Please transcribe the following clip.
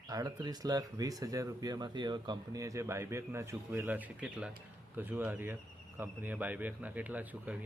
38,20,000 રૂપિયામાંથી હવે કંપનીએ જે બાયબેકના ચૂકવેલા છે કેટલા? તો જુઓ, આ રહ્યા, કંપનીએ બાયબેકના કેટલા ચૂકવ્યા?